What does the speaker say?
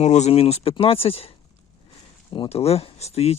Морози мінус 15. От, але стоїть.